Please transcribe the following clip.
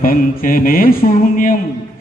ప్రపంచమే శూన్యం.